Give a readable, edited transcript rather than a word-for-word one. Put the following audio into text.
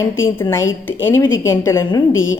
19th night 8 గంటల నుండి.